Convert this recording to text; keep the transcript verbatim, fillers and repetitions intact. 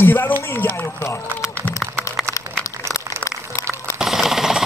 Kívánunk mindnyájuknak!